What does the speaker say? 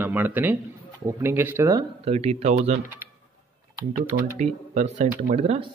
ಮಾಡ್ತೇನೆ. Opening ಎಷ್ಟದ? 30,000 into 20% ಮಾಡಿದ್ರೆ.